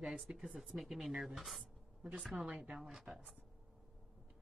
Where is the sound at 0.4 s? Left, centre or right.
Centre.